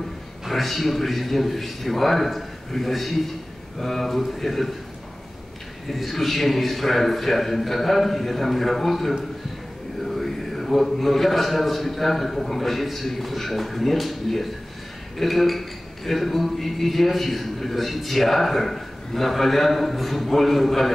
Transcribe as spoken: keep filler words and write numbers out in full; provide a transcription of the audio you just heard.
Просил президента фестиваля пригласить э, вот этот, это исключение из правил в театре на Таганке, я там не работаю, вот, но я поставил спектакль по композиции Евтушенко «Нет лет». Это, это был идиотизм пригласить театр на поляну, на футбольную поляну.